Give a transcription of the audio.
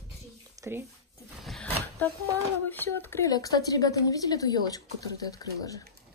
Три. Три. Так мало вы все открыли. А, кстати, ребята, не видели эту елочку, которую ты открыла же?